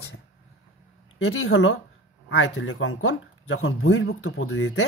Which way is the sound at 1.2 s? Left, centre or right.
Left.